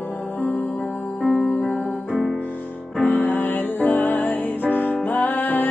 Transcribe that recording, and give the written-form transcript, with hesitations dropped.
My life, my